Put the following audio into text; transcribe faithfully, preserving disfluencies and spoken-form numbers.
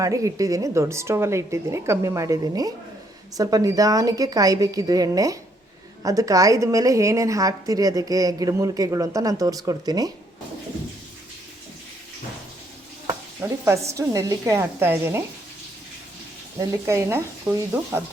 ಮಾಡಿ ಇಟ್ಟಿದ್ದೀನಿ. ದೊಡ್ಡ ಸ್ಟೋವಲ್ಲೇ ಇಟ್ಟಿದ್ದೀನಿ, ಕಮ್ಮಿ ಮಾಡಿದ್ದೀನಿ. ಸ್ವಲ್ಪ ನಿಧಾನಕ್ಕೆ ಕಾಯಬೇಕಿದು ಎಣ್ಣೆ. ಅದು ಕಾಯ್ದ ಮೇಲೆ ಏನೇನು ಹಾಕ್ತೀರಿ ಅದಕ್ಕೆ ಗಿಡಮೂಲಿಕೆಗಳು ಅಂತ ನಾನು ತೋರಿಸ್ಕೊಡ್ತೀನಿ. ನೋಡಿ, ಫಸ್ಟು ನೆಲ್ಲಿಕಾಯಿ ಹಾಕ್ತಾಯಿದ್ದೀನಿ. ನೆಲ್ಲಿಕಾಯಿನ ಕುಯ್ದು ಅದು.